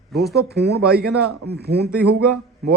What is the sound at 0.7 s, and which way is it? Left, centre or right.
Speech, right.